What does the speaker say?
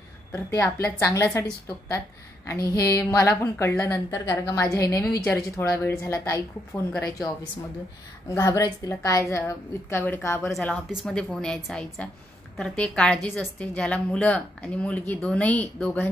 तर ते आपल्या चांगल्यासाठीच टोकतात. आणि हे मला पण कळलं नंतर, कारण का माझ्या आई नेहमी विचारायची थोडा वेळ झाला तर आई खूप फोन करायची ऑफिसमधून, घाबरायची तिला काय इतका वेळ का बरं झाला, ऑफिसमध्ये फोन यायचा आईचा. तर ते काळजीच असते ज्याला मुलं आणि मुलगी दोघां.